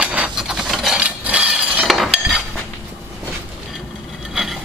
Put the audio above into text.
(no speech)